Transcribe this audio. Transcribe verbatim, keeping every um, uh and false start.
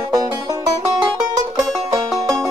(no speech)